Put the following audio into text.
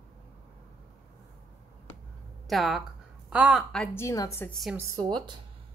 Так, А11700.